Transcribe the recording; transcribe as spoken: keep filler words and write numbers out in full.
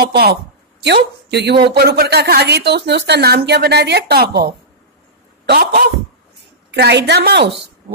Off. क्यों? क्योंकि वो ऊपर ऊपर का खा गई, तो उसने उसका नाम क्या बना दिया? Top off. "Top off!" cried the mouse.